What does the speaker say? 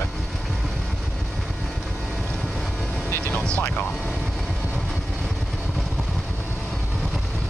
80 knots. Mic on.